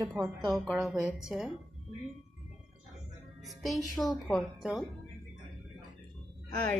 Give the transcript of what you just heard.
ভর্তাও করা হয়েছে, স্পেশাল ভর্তা। আর।